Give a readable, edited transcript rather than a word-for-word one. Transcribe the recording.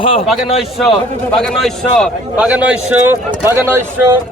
বাঘে 900, বাঘে 900, বাঘে 900, বাঘে 900।